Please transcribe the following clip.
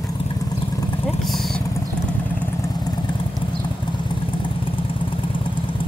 Oops.